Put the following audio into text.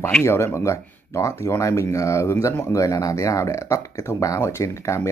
Quá nhiều đấy mọi người. Đó, thì hôm nay mình hướng dẫn mọi người là làm thế nào để tắt cái thông báo ở trên cái camera.